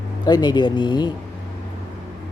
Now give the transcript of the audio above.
เอ้ยในเดือนนี้